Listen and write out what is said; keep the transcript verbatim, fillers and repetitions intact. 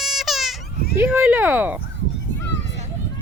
কি হইলো?